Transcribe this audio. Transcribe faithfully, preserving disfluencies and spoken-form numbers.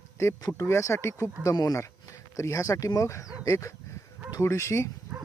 ते फुटव्यासाठी खूप दमवणार. तर ह्यासाठी मग एक थोडीशी.